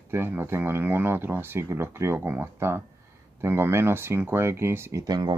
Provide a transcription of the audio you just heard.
No tengo ningún otro, así que lo escribo como está. Tengo menos 5x y tengo